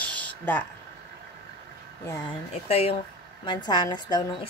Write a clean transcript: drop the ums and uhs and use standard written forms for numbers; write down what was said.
Yan. Ito yung mansanas daw nung